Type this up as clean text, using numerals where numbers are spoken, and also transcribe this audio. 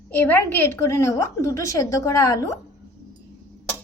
এবার গ্রেট করে নেব দুটো সেদ্ধ করা আলু।